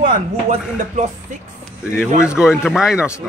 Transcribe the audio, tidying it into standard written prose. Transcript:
One who was in the +6. Yeah, who is going to minus now?